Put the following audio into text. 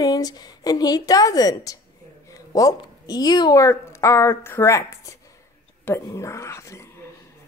And he doesn't. Well, you are correct, but not often.